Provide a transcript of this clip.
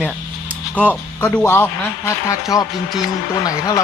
เนี่ย ก็ดูเอานะ ถ้าชอบจริง ๆ ตัวไหนถ้าเรา